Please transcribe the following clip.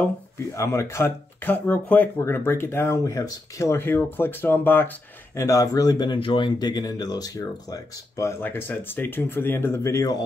I'm going to cut real quick. We're going to break it down. We have some killer HeroClix to unbox, and I've really been enjoying digging into those HeroClix. But like I said, stay tuned for the end of the video.